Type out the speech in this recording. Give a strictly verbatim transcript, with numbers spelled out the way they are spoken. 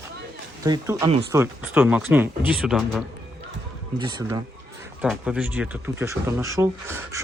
Да и тут, а ну, стой, стой, Макс, не, иди сюда, да. Иди сюда. Так, подожди, это тут я что-то нашел.